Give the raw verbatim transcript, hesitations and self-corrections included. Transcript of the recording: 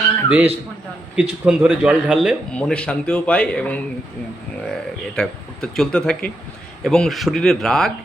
বেশ কিছুক্ষণ ধরে জল ঢাললে মনের শান্তিও পায় এবং উম, এটা করতে চলতে থাকে এবং শরীরের রাগ।